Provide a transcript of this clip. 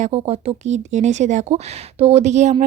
দেখো কত কি এনেছে দেখো। তো ওদিকে আমরা।